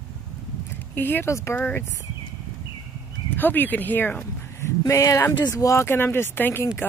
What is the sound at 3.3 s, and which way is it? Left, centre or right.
Speech, left.